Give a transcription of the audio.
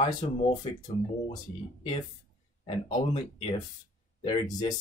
Isomorphic to Morty if and only if there exists